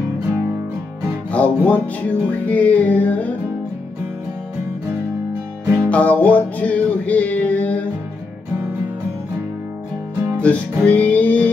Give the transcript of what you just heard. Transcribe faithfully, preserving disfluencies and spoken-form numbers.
I want to hear, I want to hear the scream.